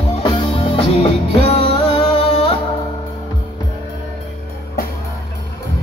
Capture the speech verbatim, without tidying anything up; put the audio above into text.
Jika.